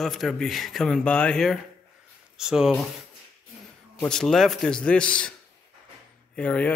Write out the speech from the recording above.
They'll be coming by here. So what's left is this area.